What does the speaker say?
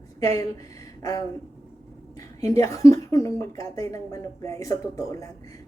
Dahil hindi ako marunong magkatay ng manok, guys, sa totoo lang.